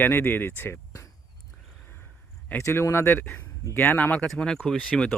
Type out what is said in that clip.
জ্ঞানই দিয়ে দিচ্ছে। অ্যাকচুয়ালি ওনাদের জ্ঞান আমার কাছে মনে হয় খুবই সীমিত।